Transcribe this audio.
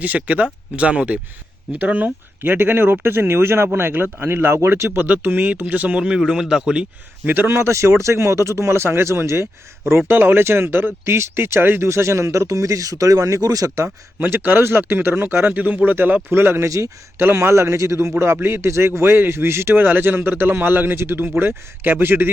शक्यता जाणवते. मित्रांनो, या ठिकाणी रोपट्याचे नियोजन आपण ऐकलं आणि लागवडीची पद्धत तुम्ही तुमच्यासमोर मी व्हिडिओमध्ये दाखवली. मित्रांनो, आता शेवटचं एक महत्त्वाचं तुम्हाला सांगायचं म्हणजे रोपटं लावल्याच्या नंतर 30 ते 40 दिवसाच्या नंतर तुम्ही त्याची सुतळी बांधणी करू शकता. म्हणजे करावीच लागते मित्रांनो, कारण तिथून पुढं त्याला फुलं लागण्याची, त्याला माल लागण्याची, तिथून पुढं आपली त्याचं एक वय विशिष्ट वय झाल्याच्या नंतर त्याला माल लागण्याची तिथून पुढे कॅपॅसिटी.